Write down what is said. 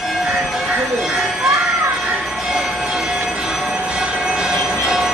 (no speech)